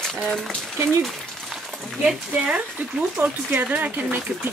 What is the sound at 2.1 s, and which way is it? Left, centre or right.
Speech, right.